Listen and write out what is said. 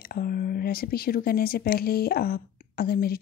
और रेसिपी शुरू करने से पहले आप अगर मेरे